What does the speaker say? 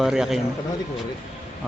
Cory Aquino. Panahon ni Cory.